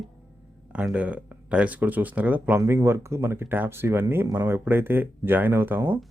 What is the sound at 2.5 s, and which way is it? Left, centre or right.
Speech, right.